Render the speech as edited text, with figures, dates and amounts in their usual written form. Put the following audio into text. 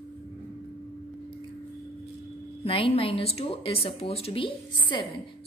9 minus 2 is supposed to be 7.